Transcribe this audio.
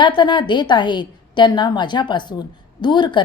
यातना देत आहेत त्यांना माझ्यापासून दूर करा.